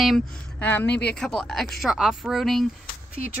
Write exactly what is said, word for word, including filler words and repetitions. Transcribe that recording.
Um, maybe a couple extra off-roading features.